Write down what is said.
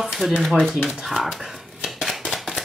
Für den heutigen Tag.